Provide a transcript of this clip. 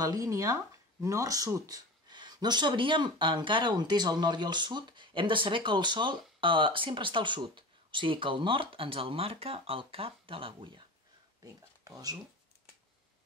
La línia nord-sud. No sabríem encara on és el nord i el sud. Hem de saber que el sol sempre està al sud. O sigui que el nord ens el marca al cap de l'agulla. Vinga, poso.